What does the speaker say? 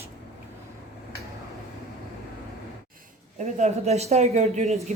Evet arkadaşlar, gördüğünüz gibi.